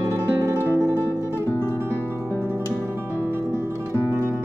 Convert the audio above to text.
(no speech)